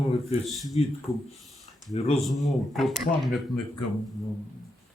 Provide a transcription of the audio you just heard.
Мовити, свідком розмов по пам'ятникам.